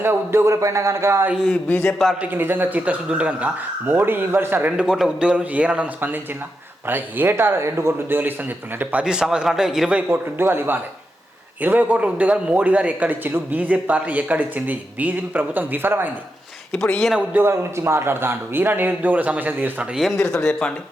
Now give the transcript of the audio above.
ఉద్యోగుల పైన కనుక ఈ బీజేపీ పార్టీకి నిజంగా చిత్తశుద్ధి ఉంటే కనుక మోడీ ఇవ్వాల్సిన 2 కోట్ల ఉద్యోగాల గురించి ఏనన్నా స్పందించిందా? ఏటా 2 కోట్ల ఉద్యోగాలు ఇస్తానని చెప్పింది. అంటే 10 సంవత్సరాలు అంటే 20 కోట్ల ఉద్యోగాలు ఇవ్వాలి. 20 కోట్ల ఉద్యోగాలు మోడీ గారు ఎక్కడిచ్చిండు? BJP party ఎక్కడిచ్చింది? బీజేపీ ప్రభుత్వం విఫలమైంది. ఇప్పుడు ఈయన ఉద్యోగాల గురించి మాట్లాడుతాడు, ఈయన నిరుద్యోగుల సమస్యలు తీరుస్తాడు. ఏం తీరుస్తాడు చెప్పండి?